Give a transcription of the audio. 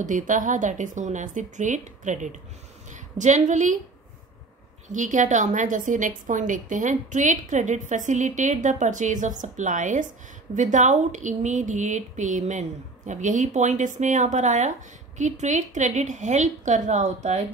देता है, that is known as the trade credit. Generally ये क्या टर्म है, जैसे नेक्स्ट पॉइंट देखते हैं, trade credit facilitate the purchase of supplies without immediate payment. अब यही पॉइंट इसमें यहाँ पर आया कि trade credit help कर रहा होता है।